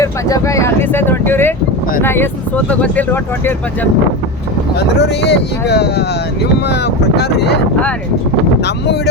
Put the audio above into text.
ಪಂಜಾಬ್ ಎರಡನೇ ಸೈತ್ ಹೊಂಟೀವ್ರಿ. ನಾ ಎಷ್ಟು ಸೋತ ಗೊತ್ತಿಲ್ಲ, ಒಟ್ಟು ಹೊಂಟೀವ್ರಿ ಪಂಜಾಬ್. ಅಂದ್ರು ರೀ, ಈಗ ನಿಮ್ಮ ಪ್ರಕಾರ ರೀ ಹಾ ರೀ. ನಮ್ಮ.